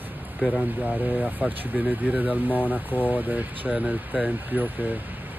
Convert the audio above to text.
Per andare a farci benedire dal monaco che c'è nel tempio che